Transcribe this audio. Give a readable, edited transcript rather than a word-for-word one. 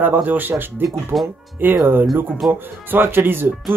La barre de recherche des coupons et le coupon se réactualise.